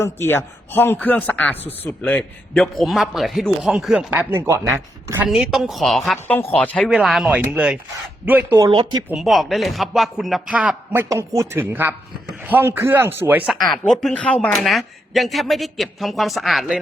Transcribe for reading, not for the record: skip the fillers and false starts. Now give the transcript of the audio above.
รื่องเกียร์ห้องเครื่องสะอาดสุดๆเลย เดี๋ยวผมมาเปิดให้ดูห้องเครื่องแป๊บหนึ่งก่อนนะ คันนี้ต้องขอครับ ต้องขอใช้เวลาหน่อยนึงเลย ด้วยตัวรถที่ผมบอกได้เลยครับว่าคุณภาพไม่ต้องพูดถึงครับ ห้องเครื่องสวยสะอาดรถเพิ่งเข้ามานะ ยังแทบไม่ได้เก็บทำความสะอาดเลย